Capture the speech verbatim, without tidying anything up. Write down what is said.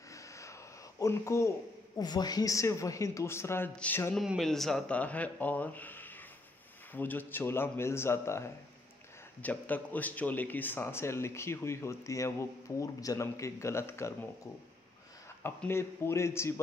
उनको वहीं से वहीं दूसरा जन्म मिल जाता है और वो जो चोला मिल जाता है, जब तक उस चोले की सांसें लिखी हुई होती हैं, वो पूर्व जन्म के गलत कर्मों को अपने पूरे जीवन।